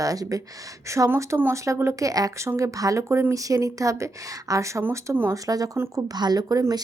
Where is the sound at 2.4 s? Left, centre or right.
Right.